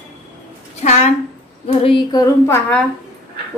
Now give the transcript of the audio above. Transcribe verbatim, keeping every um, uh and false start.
छान घरी करून पहा.